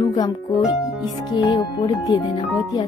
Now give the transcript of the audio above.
गम को इसके ऊपर दे देना, बहुत ही।